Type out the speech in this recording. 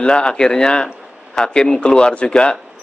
Akhirnya hakim keluar juga.